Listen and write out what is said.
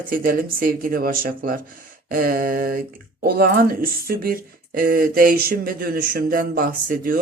Edelim sevgili Başaklar. Olağanüstü bir değişim ve dönüşümden bahsediyor.